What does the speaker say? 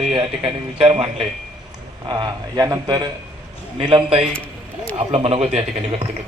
या ठिकाणी विचार मांडले. यानंतर नीलमताई आपलं मनोगत या ठिकाणी व्यक्त करतील.